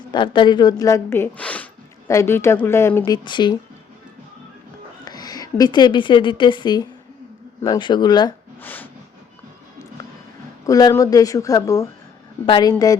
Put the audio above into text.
তাড়াতাড়ি রোদ লাগবে, তাই দুইটা গুলাই আমি দিচ্ছি, বিছিয়ে বিছিয়ে দিতেছি মাংসগুলা। কুলার মধ্যে শুকাবো, বারিন্দায়।